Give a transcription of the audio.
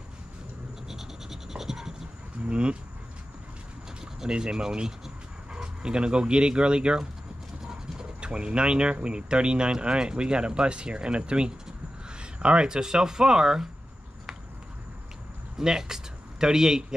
What is it, Moni? You gonna go get it, girly girl? 29er. We need 39. All right, we got a bust here and a 3. All right, so far, next, 38.